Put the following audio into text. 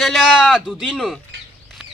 એટલે દૂધીનું.